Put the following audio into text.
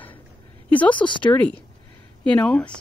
He's also sturdy, you know. Yes.